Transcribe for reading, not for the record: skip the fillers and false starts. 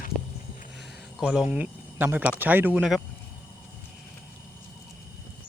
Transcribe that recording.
ก็ลองนำไปปรับใช้ดูนะครับ